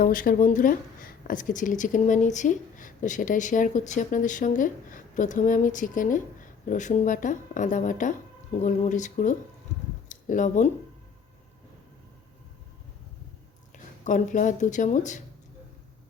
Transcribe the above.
নমস্কার বন্ধুরা, আজকে চিলি চিকেন বানিয়েছি, তো সেটাই শেয়ার করছি আপনাদের সঙ্গে। প্রথমে আমি চিকেনে রসুন বাটা, আদা বাটা, গোলমরিচ গুঁড়ো, লবণ, কর্নফ্লাওয়ার 2 চামচ।